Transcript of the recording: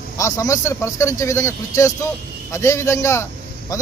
ఆ సమస్యలు పరిష్కరించే విధంగా కృషి చేస్తూ, అదేవిధంగా.